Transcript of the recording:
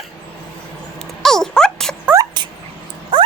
এই ওঠ ওঠ।